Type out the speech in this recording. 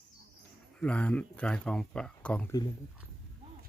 ร้านขายของฝากของที่ระลึก